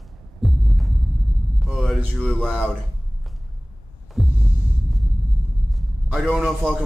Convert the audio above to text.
Oh, that is really loud. I don't know if I'll come.